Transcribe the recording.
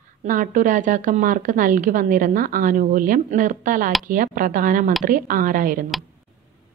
നാട്ടുരാജാക്കന്മാർക്ക് നൽകി വന്നിരുന്ന ആനുകൂല്യം നിർത്തലാക്കിയ പ്രധാനമന്ത്രി ആരായിരുന്നു?